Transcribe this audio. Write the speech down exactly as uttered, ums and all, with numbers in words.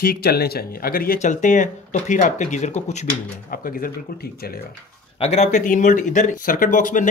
ठीक चलने चाहिए। अगर ये चलते हैं तो फिर आपके गीज़र को कुछ भी नहीं है, आपका गीज़र बिल्कुल ठीक चलेगा। अगर आपके तीन वोल्ट इधर सर्किट बॉक्स में।